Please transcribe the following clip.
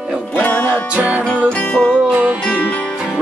And when I turn to look for you,